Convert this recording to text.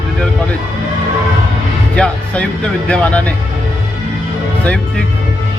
Junior college या संयुक्त विद्यमानाने संयुक्तिक.